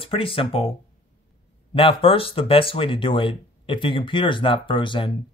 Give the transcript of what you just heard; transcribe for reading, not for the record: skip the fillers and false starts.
It's pretty simple. Now first, the best way to do it, if your computer is not frozen,